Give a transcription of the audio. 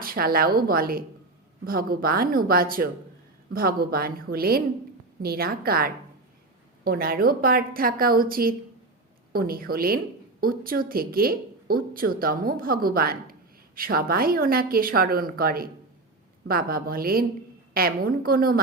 পাঠশালাও বলে। ভগবান উবাচ, ভগবান হলেন নিরাকার, ওনারও পাঠ থাকা উচিত। উনি হলেন উচ্চ থেকে উচ্চতম ভগবান, সবাই ওনাকে স্মরণ করে। বাবা বলেন, এমন কোনো